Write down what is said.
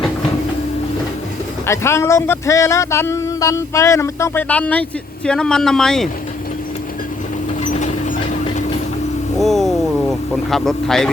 ไอ้ทางลงก็เทแล้วดันดันไปนะไม่ต้องไปดันให้เสียน้ำมันทำไม โอ้ คนขับรถไถ